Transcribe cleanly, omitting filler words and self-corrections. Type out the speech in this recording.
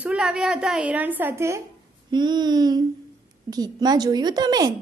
શું લાવ્યા હતા એરણ સાથે? ગીતમાં જોયું તમે?